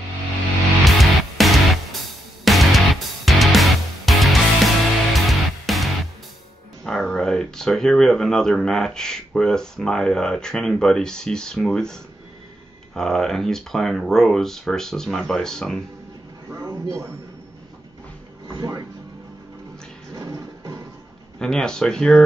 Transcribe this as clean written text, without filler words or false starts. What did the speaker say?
Alright, so here we have another match with my training buddy CSmooth, and he's playing Rose versus my Bison. Round one. Fight. And yeah, so here